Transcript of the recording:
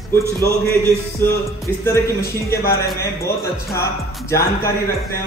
कुछ लोग हैं जो इस तरह की मशीन के बारे में बहुत अच्छा जानकारी रखते हैं।